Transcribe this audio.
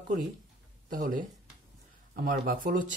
করি তাহলে আমার ভাগফল হচ্ছে।